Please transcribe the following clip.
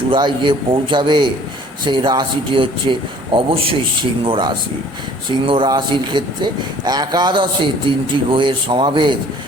চূড়ায় গিয়ে পৌঁছাবে, সেই রাশিটি হচ্ছে অবশ্যই সিংহ রাশি। সিংহ রাশির ক্ষেত্রে একাদশে তিনটি গ্রহের সমাবেশ।